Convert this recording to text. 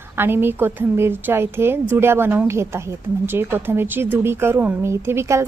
आणि मी कोथिंबीरच्या इथे जुड्या बनवून घेत आहेत, म्हणजे कोथिंबीरची जुडी करून मी इथे विकायला.